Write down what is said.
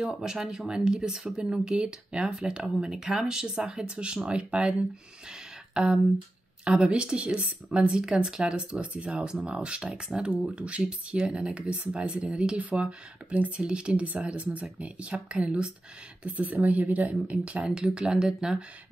Wahrscheinlich um eine Liebesverbindung geht, ja, vielleicht auch um eine karmische Sache zwischen euch beiden. Aber wichtig ist, man sieht ganz klar, dass du aus dieser Hausnummer aussteigst. Ne? Du schiebst hier in einer gewissen Weise den Riegel vor, du bringst hier Licht in die Sache, dass man sagt, nee, ich habe keine Lust, dass das immer hier wieder im kleinen Glück landet. Ne?